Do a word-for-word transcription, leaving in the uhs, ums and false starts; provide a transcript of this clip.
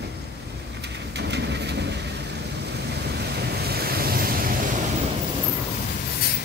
(no speech)